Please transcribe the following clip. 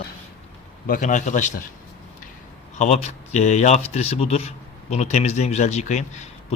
Bakın arkadaşlar. Hava yağ filtresi budur. Bunu temizleyin, güzelce yıkayın. Bu